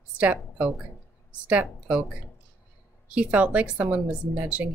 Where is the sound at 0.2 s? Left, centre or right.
Right.